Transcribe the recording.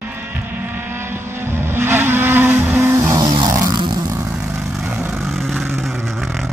(no speech)